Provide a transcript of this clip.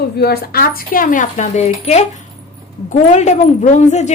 viewers, আজকে আমি আপনাদেরকে গোল্ড এবং ব্রোঞ্জের যে